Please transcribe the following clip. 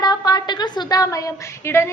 പാട്ടുകൾ സുധാമയം.